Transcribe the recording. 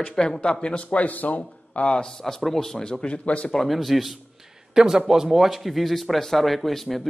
Te perguntar apenas quais são as promoções. Eu acredito que vai ser pelo menos isso. Temos a pós-morte, que visa expressar o reconhecimento do